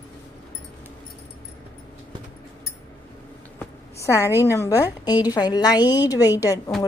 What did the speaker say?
Saree number 85, light weighted.